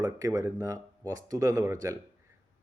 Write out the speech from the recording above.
ഒക്കെ വരുന്ന വസ്തുത എന്ന് പറഞ്ഞാൽ.